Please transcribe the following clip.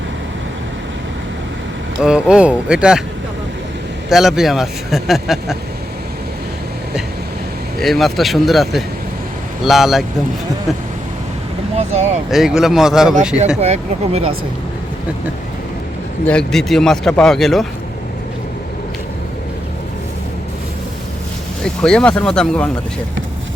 ও ও এটা তেলাপিয়া মাছ। এই মাছটা সুন্দর আছে, লাল একদম। মজা। এইগুলো মজা বেশি। কয়েক রকমের আছে। যাই হোক, দ্বিতীয় মাছটা পাওয়া গেল। এই খইয়া মাছের মতো আমাকে বাংলাদেশের।